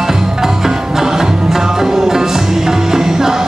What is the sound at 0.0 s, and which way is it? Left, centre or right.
Music, centre.